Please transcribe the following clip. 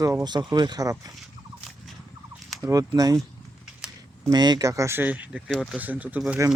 অবস্থা খুবই খারাপ, রোদ নাই, মেঘ আকাশে দেখতে পারতেছেন চতুর্পাশে।